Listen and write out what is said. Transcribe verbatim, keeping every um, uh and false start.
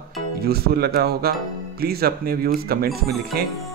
Useful लगा होगा। Please अपने व्यूज़ कमेंट्स में लिखें।